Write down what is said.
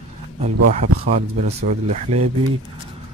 الباحث خالد بن سعود الحليبي.